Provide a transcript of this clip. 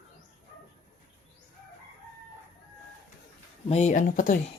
May ano pa to eh.